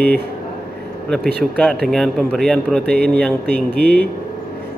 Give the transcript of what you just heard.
Lebih suka dengan pemberian protein yang tinggi.